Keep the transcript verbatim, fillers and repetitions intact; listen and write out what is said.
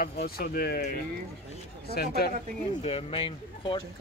Have also the center, the main court.